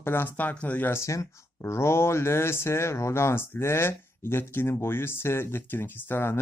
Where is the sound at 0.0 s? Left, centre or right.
Left.